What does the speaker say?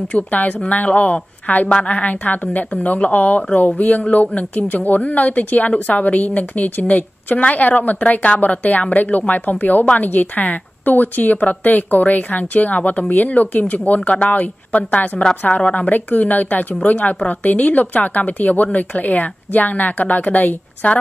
ជួបតែសំណាងល្អ ហើយបានអះអាងថាទំនាក់ទំនងល្អរវាងលោកនិងគីមចុងអ៊ុននៅតែជាអនុស្សាវរីយ៍នឹងគ្នាជានិច្ច។ ចំណែកឯរដ្ឋមន្ត្រីការបរទេសអាមេរិកលោក Mike Pompeo បាននិយាយថា ទោះជាប្រទេសកូរ៉េខាងជើងអវត្តមានលោកគីមចុងអ៊ុនក៏ដោយ ប៉ុន្តែសម្រាប់សហរដ្ឋអាមេរិកគឺនៅតែជំរុញឲ្យប្រទេសនេះលុបចោលកម្មវិធីអាវុធនុយក្លេអ៊ែរ។ យ៉ាងណាក៏ដោយក្តី សហ